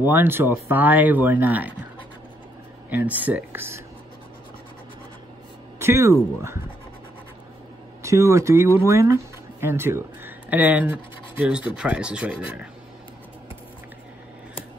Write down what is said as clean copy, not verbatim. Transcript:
1, so a 5 or a 9. And 6. 2. 2 or 3 would win, and 2. And then there's the prices right there.